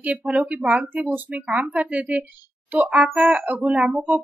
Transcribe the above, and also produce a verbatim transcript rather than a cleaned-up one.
के फलों के बाग थे, वो उसमें काम करते थे। तो आका गुलामों को।